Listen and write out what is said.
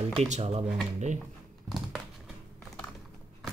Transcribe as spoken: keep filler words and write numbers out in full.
Quality చాలా బాగుందండి.